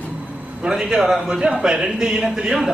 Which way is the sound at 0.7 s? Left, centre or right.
Centre.